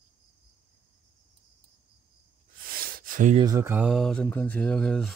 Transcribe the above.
세계에서 가장 큰 제약회사.